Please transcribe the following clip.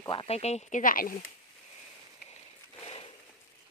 Quả cây dại này này.